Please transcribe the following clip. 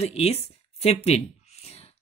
Is 15.